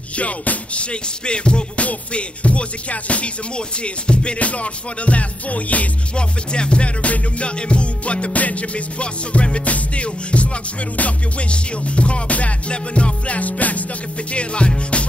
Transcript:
Yo, Shakespeare, global warfare, causing casualties and more tears. Been at large for the last 4 years. Mark for death veteran, no nothing move but the Benjamins. Bust ceramic to steel, slugs riddled up your windshield. Car back, Lebanon flashback, stuck in for dear life.